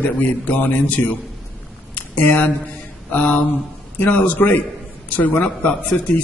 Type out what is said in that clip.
That we had gone into. And, you know, it was great. So we went up about 50,